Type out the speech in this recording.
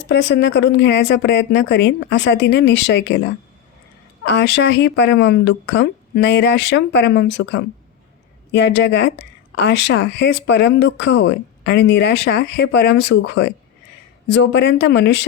प्रसन्न करून घेण्याचा प्रयत्न करीन असा तिने निश्चय केला. आशा ही परमम दुःखम नैराश्यम परमम सुखम. या जगात आशा हेच परम दुःख होय आणि निराशा हे परम सुख होय. जोपर्यंत मनुष्य.